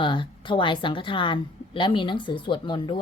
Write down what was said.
ถวายสังฆทาน และมีหนังสือสวดมนต์ด้วย